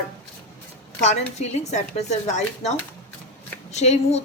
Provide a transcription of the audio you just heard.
Current feelings at present right now, সেই মুহূর্তে।